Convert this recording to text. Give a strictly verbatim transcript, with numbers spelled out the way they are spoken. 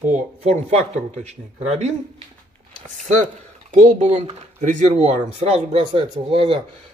По форм-фактору точнее, карабин с колбовым резервуаром. Сразу бросается в глаза.